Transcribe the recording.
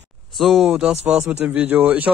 So, das war's mit dem Video. Ich